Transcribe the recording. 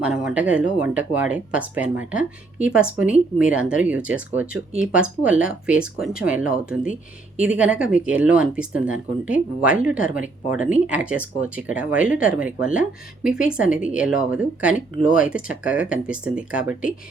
మనం వంటగదిలో వంటకు వాడే పసుపు అనమాట. ఈ పసుపుని మీరు అందరూ యూజ్ చేసుకోవచ్చు. ఈ పసుపు వల్ల ఫేస్ కొంచెం ఎల్లో అవుతుంది. ఇది కనుక మీకు ఎల్లో అనిపిస్తుంది అనుకుంటే వైల్డ్ టర్మరిక్ పౌడర్ని యాడ్ చేసుకోవచ్చు. ఇక్కడ వైల్డ్ టర్మరిక్ వల్ల మీ ఫేస్ అనేది ఎల్లో అవ్వదు, కానీ గ్లో అయితే చక్కగా కనిపిస్తుంది. కాబట్టి